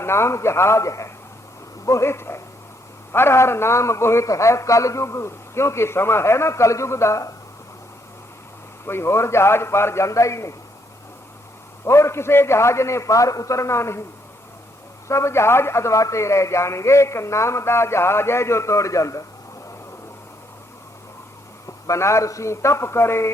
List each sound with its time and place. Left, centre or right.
0.0 s a man's voice: left
8.9 s a man's voice: left
11.9 s a man's voice: left
15.0 s a man's voice: left
21.8 s a man's voice: left